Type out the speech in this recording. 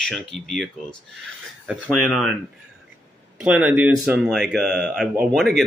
Chunky vehicles. I plan on doing some like I want to get